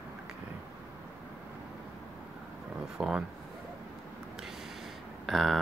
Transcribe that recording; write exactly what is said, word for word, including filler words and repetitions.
Okay. The phone.